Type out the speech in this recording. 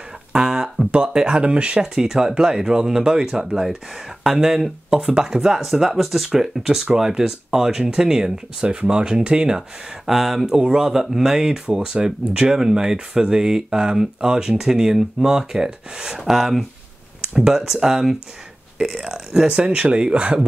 But it had a machete type blade rather than a Bowie type blade. And then off the back of that, so that was described as Argentinian, so from Argentina, or rather made for, so German made for the Argentinian market. But essentially,